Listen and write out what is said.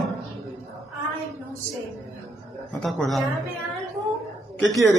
Ay, no sé. ¿No te acuerdas? Dame algo. ¿Qué quieres?